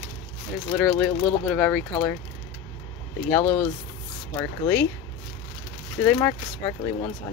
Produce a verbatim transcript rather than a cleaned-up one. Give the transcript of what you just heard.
There's literally a little bit of every color. The yellow is sparkly. Do they mark the sparkly ones on?